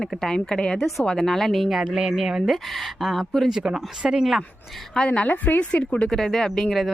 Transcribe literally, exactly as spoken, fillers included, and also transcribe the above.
எனக்கு டைம் கிடையாது. ஸோ அதனால் நீங்கள் அதில் என்னைய வந்து புரிஞ்சுக்கணும், சரிங்களா? அதனால் ஃப்ரீ சீட் கொடுக்குறது அப்படிங்கிறது.